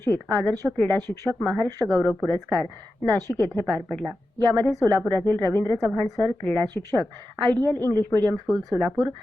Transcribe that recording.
आदर्श क्रीडा शिक्षक महाराष्ट्र गौरव पुरस्कार नाशिक येथे पार पडला. यामध्ये सोलापुरातील रवींद्र चव्हाण सर, क्रीडा शिक्षक, ideal English medium school, Solapur.